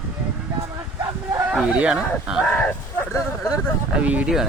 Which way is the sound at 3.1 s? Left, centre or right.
Left.